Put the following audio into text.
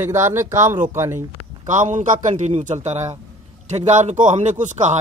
ठेकेदार ने काम रोका नहीं, काम उनका कंटिन्यू चलता रहा। ठेकेदार को हमने कुछ कहा।